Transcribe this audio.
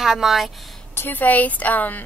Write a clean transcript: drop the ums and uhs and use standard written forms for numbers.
I have my Too Faced